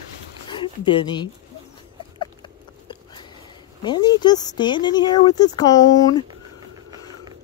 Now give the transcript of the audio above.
Benny. Benny just standing here with his cone.